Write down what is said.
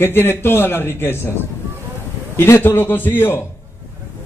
Que tiene todas las riquezas. Y Néstor lo consiguió.